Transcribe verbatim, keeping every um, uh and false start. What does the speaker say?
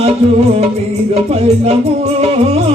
రాజు మీరు పైలము.